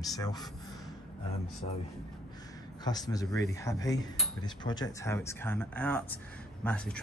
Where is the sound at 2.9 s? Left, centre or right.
Centre.